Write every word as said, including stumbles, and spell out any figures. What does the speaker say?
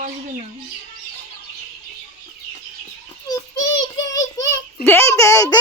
আসবে না। দে দে দে।